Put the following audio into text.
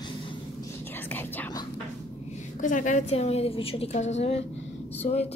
Che la scarichiamo. Questa è la carezza mia di vicino di casa. Se volete.